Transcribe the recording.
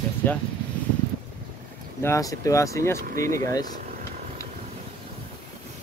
Guys ya. Dan situasinya seperti ini guys.